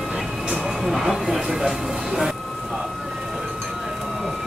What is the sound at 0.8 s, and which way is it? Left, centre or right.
Speech, centre.